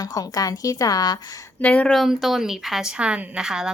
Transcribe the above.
ของการที่จะได้เริ่มต้นมี passion นะคะ